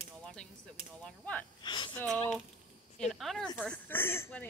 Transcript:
No longer things that we no longer want. So, in honor of our 30th wedding.